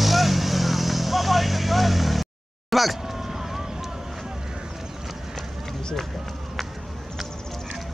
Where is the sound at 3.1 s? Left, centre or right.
Centre.